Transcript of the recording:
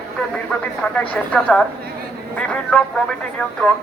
দীর্ঘদিন থাকায় স্বেচ্ছাচার, বিভিন্ন কমিটি নিয়ন্ত্রণ।